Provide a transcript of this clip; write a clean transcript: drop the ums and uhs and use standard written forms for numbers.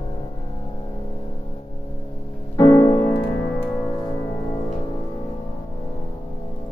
(no speech)